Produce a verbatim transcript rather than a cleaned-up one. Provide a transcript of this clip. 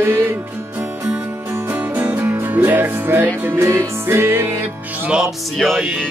Lesznek még szép Snapsjaink.